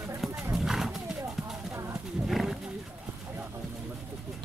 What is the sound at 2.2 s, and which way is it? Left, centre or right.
Wild animals, centre.